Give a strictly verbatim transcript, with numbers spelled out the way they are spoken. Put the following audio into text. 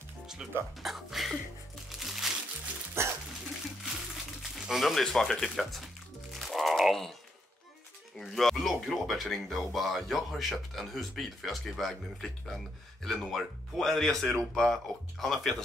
Sluta. Undrar om det smakar KitKat. Mm. Vlogg-Robert ringde och bara, jag har köpt en husbil för jag ska iväg med min flickvän Eleanor på en resa i Europa och han har feta.